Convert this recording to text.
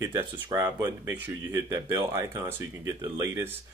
Hit that subscribe button. Make sure you hit that bell icon so you can get the latest.